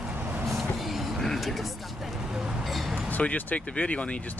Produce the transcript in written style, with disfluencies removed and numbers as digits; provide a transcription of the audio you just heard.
So you just take the video and then you just